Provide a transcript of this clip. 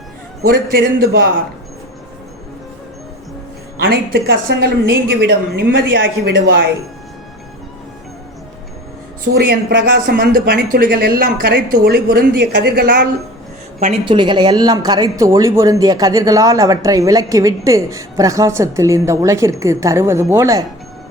பொறுத்திருந்து பார். அனைத்து கஷ்டங்களும் நீங்கிவிடும், நிம்மதியாகி விடுவாய். சூரியன் பிரகாசம் வந்து பனித்துளிகள் எல்லாம் கரைத்து ஒளி பொருந்திய கதிர்களால், பனித்துளிகளை எல்லாம் கரைத்து ஒளி பொருந்திய கதிர்களால் அவற்றை விலக்கிவிட்டு பிரகாசத்தில் இந்த உலகிற்கு தருவது போல.